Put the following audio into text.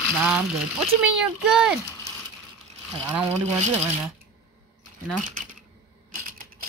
Nah, I'm good. What you mean you're good? Like, I don't really want to do it right now. You know?